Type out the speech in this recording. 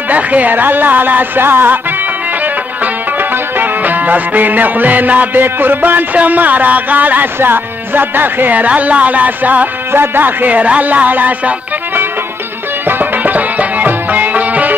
د خیره لاړه شه، د سپینې خولې نه دې قربان شم را غاړه شه، زه د خیره لاړه شه، زه د خیره لاړه شه.